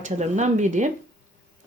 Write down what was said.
Parçalarından biri.